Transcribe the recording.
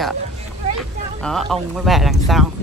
Đó, ông với bà đằng sau.